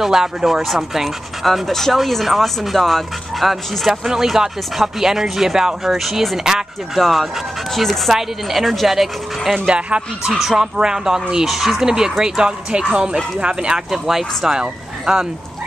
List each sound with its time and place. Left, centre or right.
0.0 s speech: centre
1.4 s speech: centre
7.0 s speech: centre
8.1 s speech: centre
9.7 s speech: right
10.6 s speech: centre
14.0 s speech: centre